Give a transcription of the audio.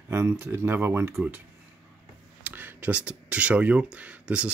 And it never went good. Just to show you, this is